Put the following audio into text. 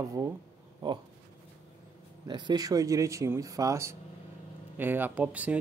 Travou, ó. Né, fechou aí direitinho, muito fácil. A Pop 100.